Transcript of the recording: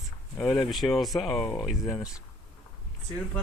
Öyle bir şey olsa o izlenir. Senin